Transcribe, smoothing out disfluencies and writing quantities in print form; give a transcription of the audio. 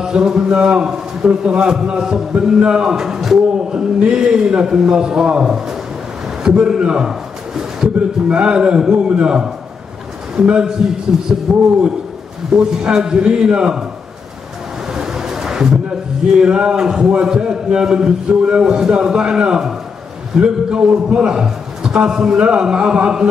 شربنا، وطرافنا صبنا، وغنينا كنا صغار. كبرنا، كبرت معانا همومنا، ما نسيت السبوت وشحال جرينا. بنات الجيران خواتاتنا من بزولة وحدة رضعنا، البكا والفرح تقاسمناه مع بعضنا.